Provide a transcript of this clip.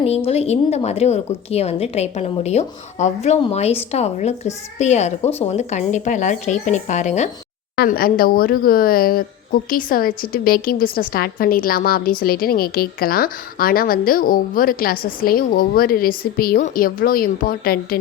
நீங்களும் இந்த மாதிரி ஒரு குக்கியை வந்து ட்ரை பண்ண முடியும். அவ்வளோ மாய்ஸ்ட்டாக, அவ்வளோ கிறிஸ்பியாக இருக்கும். ஸோ வந்து கண்டிப்பாக எல்லோரும் ட்ரை பண்ணி பாருங்கள். மேம், அந்த ஒரு குக்கீஸை வச்சுட்டு packing business start பண்ணிடலாமா அப்படின்னு சொல்லிட்டு நீங்கள் கேட்கலாம். ஆனால் வந்து ஒவ்வொரு கிளாஸஸ்லேயும் ஒவ்வொரு ரெசிப்பியும் எவ்வளோ இம்பார்ட்டண்ட்டு.